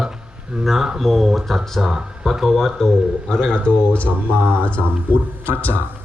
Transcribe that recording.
นะโมตัสสะภะคะวะโตอะระหะโตสัมมาสัมพุทธัสสะ